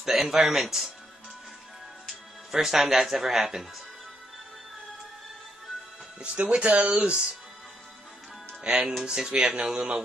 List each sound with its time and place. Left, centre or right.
0.0 s speech: centre
2.5 s speech: centre
6.2 s speech: right
8.6 s speech: centre